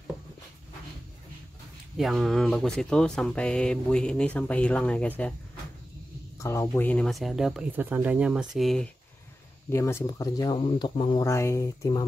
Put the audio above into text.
Yang bagus itu sampai buih ini sampai hilang ya guys ya. Kalau buih ini masih ada, itu tandanya dia masih bekerja untuk mengurai timah.